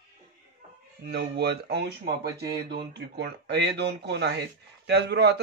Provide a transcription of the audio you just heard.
90 अंश मापाचे हे दोन त्रिकोण, हे दोन कोन आहेत. त्याचबरोबर आता.